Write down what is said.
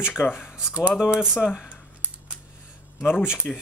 Ручка складывается. На ручке